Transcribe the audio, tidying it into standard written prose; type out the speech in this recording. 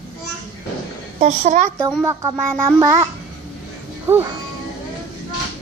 Terserah dong mau kemana, Mbak. Huh.